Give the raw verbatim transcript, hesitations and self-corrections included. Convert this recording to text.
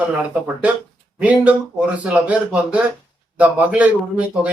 நடத்தப்பட்டு மீண்டும் ஒரு சில பேருக்கு வந்து இந்த மகளிர் உரிமை தொகை.